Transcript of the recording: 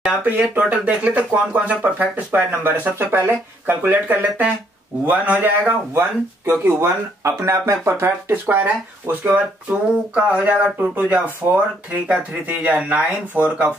यहाँ पे ये टोटल देख लेते हैं कौन कौन सा perfect square number है। सबसे पहले कैलकुलेट कर लेते हैं। 1 हो जाएगा 1, क्योंकि 1 अपने आप में परफेक्ट स्क्वायर है। उसके बाद 2 का हो जाएगा 2 2 जा 4, 3 का 3 3 जा 9, 4 का।